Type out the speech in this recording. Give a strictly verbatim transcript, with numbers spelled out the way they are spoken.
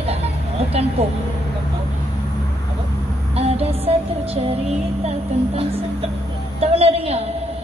Bukan pop. Ada satu cerita tentang. Tak pernah dengar?